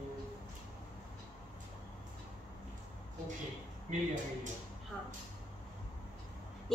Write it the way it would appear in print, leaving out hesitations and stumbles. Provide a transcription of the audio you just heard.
Okay, मिल गया, मिल गया। हाँ।